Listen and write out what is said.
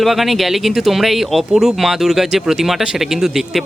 বাগানে গেলে কিন্তু তোমরা এই অপরূপ মা দুর্গার যে প্রতিমাটা সেটা কিন্তু দেখতে।